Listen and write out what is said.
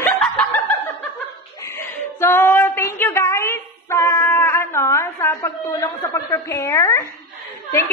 So, thank you guys sa pagtulong sa pag-prepare. Thank